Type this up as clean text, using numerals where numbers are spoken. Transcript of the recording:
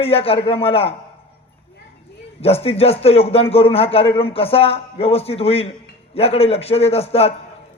या कार्यक्रमाला जास्तीत जास्त योगदान करून हा कार्यक्रम कसा व्यवस्थित होईल याकडे लक्ष देत असतात.